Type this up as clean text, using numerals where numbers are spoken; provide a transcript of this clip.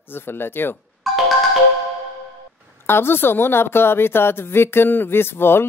ዝፍለጥ እዩ። ኣብዚ ሰሙን ኣብ ከባቢታት ቪክን ቪስቮል።